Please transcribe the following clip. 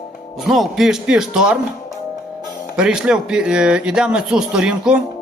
Знову PHP Storm. Перейшли, йдемо на цю сторінку.